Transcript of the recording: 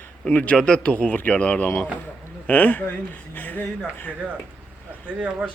Ino cade to xo vir kerd arda ama. He? Hîn yere hîn exteri, exteri yavaş.